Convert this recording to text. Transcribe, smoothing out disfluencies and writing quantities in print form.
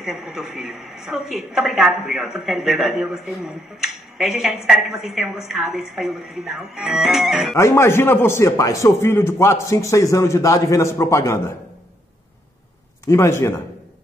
Tempo com teu filho. Luke, muito obrigado. Obrigado. Por ter vindo, eu gostei muito. Beijo, gente. Espero que vocês tenham gostado. Esse foi o Luke Vidal. Aí imagina você, pai, seu filho de 4, 5, 6 anos de idade vendo essa propaganda. Imagina.